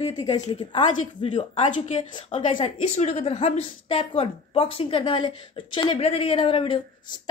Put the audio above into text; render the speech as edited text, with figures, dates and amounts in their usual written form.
थी गाइस, लेकिन आज एक वीडियो आ चुकी है। और गाइस आज इस वीडियो के अंदर हम इस टैब को अनबॉक्सिंग करने वाले। तो चलिए बिना देरी के हमारा वीडियो।